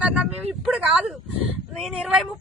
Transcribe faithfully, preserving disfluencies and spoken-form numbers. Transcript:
మేము ఇప్పుడు కాదు, నేను ఇరవై.